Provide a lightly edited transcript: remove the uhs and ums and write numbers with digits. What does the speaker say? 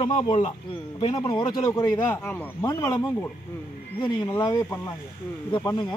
போடலாம். அப்ப என்ன பண்ண, உரச்செலவு குறையுதா, மண் வளமும் கூடும். இதை நீங்க நல்லாவே பண்ணலாங்க. இதை பண்ணுங்க.